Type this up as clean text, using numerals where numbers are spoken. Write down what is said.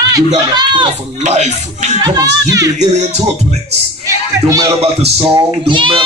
You got a prayerful life. Come on, you can enter into a place. Don't matter about the song, don't matter.